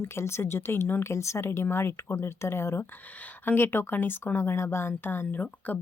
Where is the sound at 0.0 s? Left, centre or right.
Left.